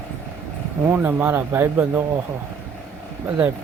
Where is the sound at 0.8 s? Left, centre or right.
Right.